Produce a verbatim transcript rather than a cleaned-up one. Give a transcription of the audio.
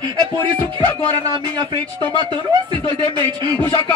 É por isso que agora na minha frente estão matando esses dois dementes. O Jaca.